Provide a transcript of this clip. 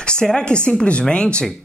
Será que simplesmente